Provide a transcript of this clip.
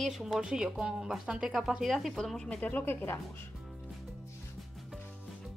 Es un bolsillo con bastante capacidad y podemos meter lo que queramos.